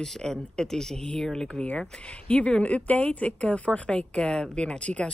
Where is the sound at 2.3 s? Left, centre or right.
Left.